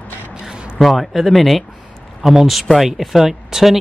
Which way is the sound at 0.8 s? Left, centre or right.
Centre.